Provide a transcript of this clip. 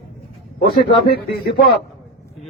OC traffic Dipak.